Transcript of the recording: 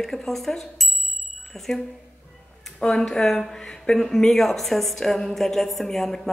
Gepostet. Das hier. Und bin mega obsessed seit letztem Jahr mit